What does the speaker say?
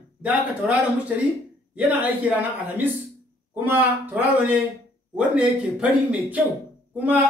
Da haka tauraron Mushtari yana aiki ranar Alhamis, kuma tauraro ne wanda yake fari mai kyau kuma.